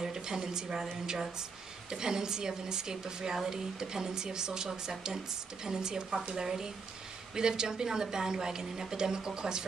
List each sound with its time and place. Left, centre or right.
0.0 s a woman's voice: right
1.9 s speech: right